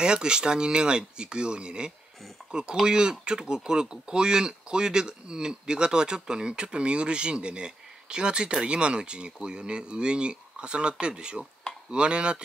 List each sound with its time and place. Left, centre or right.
0.0 s speech: centre